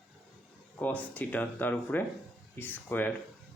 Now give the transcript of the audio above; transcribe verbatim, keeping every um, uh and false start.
Cos theta, তার উপরে square.